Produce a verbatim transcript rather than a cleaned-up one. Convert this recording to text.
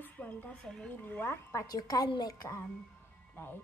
This one doesn't really work, but you can make um like.